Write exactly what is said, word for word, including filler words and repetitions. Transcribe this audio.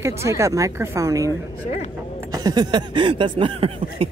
Could take up microphoning. Sure. That's not really.